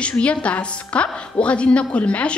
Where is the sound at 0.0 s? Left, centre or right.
Left.